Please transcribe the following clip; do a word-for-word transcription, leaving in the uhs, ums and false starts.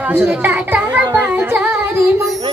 टाटा बाजार।